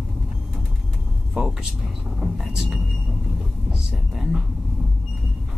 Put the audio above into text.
Focus, please. That's good. 7.